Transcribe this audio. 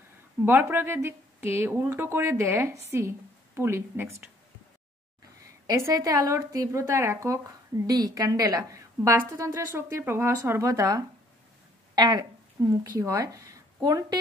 বল প্রয়োগের দিককে উল্টো করে দেয় সি, পুলি। নেক্সট, এসআইতে আলোর তীব্রতার একক ডি, ক্যান্ডেলা। বাস্তুতন্ত্রের শক্তির প্রবাহ সর্বদা একমুখী হয়। কোনটি?